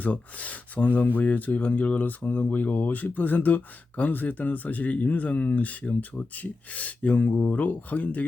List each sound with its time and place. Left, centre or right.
0.0 s speech: left